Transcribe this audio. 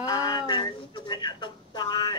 Dan ke banyak tempat.